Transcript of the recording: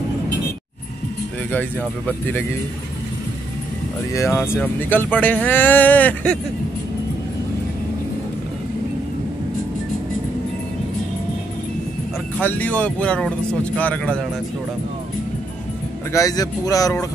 तो ये गाइस यहाँ पे बत्ती लगी और ये यहाँ से हम निकल पड़े हैं। और खाली हो पूरा रोड, तो सोच कहाँ रगड़ा जाना है इस रोड में। और गाइस ये पूरा रोड।